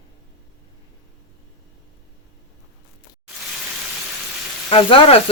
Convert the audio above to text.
А зараз